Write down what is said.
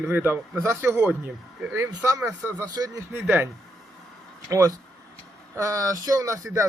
Видав за сьогодні. Саме за сьогоднішній день. Ось. Що в нас іде?